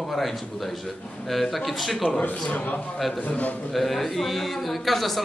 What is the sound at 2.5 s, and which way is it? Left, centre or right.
Speech, left.